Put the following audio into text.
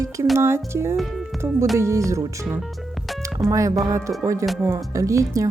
Кімнаті, то буде їй зручно. Має багато одягу літнього.